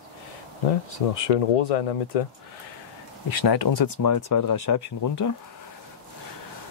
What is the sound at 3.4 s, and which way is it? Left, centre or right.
Speech, left.